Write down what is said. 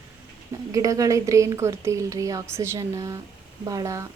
ಗಿಡಗಳಿದ್ರೆ ಏನು ಕೊರತೆ ಇಲ್ಲರಿ, ಆಕ್ಸಿಜನ್ ಭಾಳ.